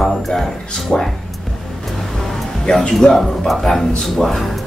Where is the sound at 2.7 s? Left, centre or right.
Centre.